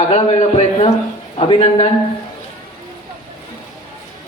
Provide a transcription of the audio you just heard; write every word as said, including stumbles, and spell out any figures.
आगळा वेगळा प्रयत्न, अभिनंदन.